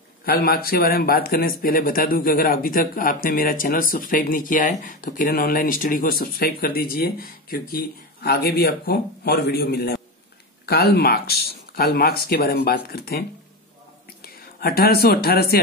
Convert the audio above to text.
Karl Marx के बारे में बात करने से पहले बता दूं कि अगर अभी तक आपने मेरा चैनल सब्सक्राइब नहीं किया है तो किरण ऑनलाइन स्टडी को सब्सक्राइब कर दीजिए, क्योंकि आगे भी आपको और वीडियो मिलने। कार्ल मार्क्स के बारे में बात करते हैं। 1818 से